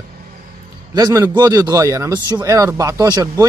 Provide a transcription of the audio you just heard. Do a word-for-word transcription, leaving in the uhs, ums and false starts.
لازم الجهد يتغير. يعني بص شوف إيه أربعتاشر.